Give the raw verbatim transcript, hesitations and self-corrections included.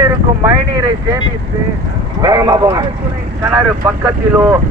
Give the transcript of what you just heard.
இருக்கும் மழைநீரை சேமித்து வேகமா போங்க. கிணறு பக்கத்திலோ.